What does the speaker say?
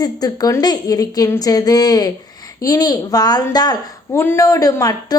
கொண்டு இருக்கின்றது. இனி வாழ்ந்தால் உன்னோடு மட்டும்.